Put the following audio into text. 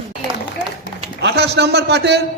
28 নম্বর পার্টের।